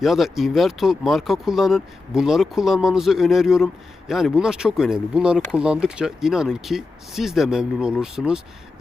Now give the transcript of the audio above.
Ya da Inverto marka kullanın. Bunları kullanmanızı öneriyorum. Yani bunlar çok önemli. Bunları kullandıkça inanın ki siz de memnun olursunuz.